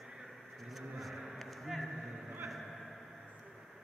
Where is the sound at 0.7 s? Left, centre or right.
Centre.